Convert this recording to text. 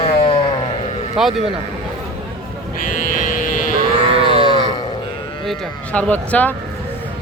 তাও দিবে না। এইটা ষাঁড় বাচ্চা।